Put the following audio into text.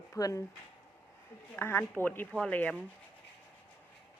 เพิ่น อาหารโปรดอีพ่อแหลม